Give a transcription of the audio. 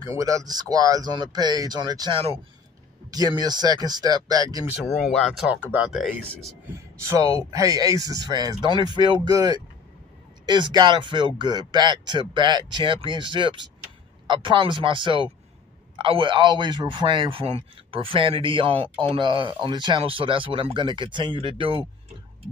With other squads on the page, on the channel. Give me a second step back. Give me some room while I talk about the Aces. So, hey, Aces fans, don't it feel good? It's got to feel good. Back-to-back championships. I promised myself I would always refrain from profanity on the channel, so that's what I'm going to continue to do.